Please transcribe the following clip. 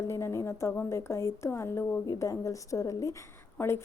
ಅಲ್ಲಿ ನಾನೇನೋ ತೊಗೊಬೇಕಾಗಿತ್ತು. ಅಲ್ಲೂ ಹೋಗಿ ಬ್ಯಾಂಗಲ್ ಸ್ಟೋರಲ್ಲಿ ಅವಳಿಗೆ.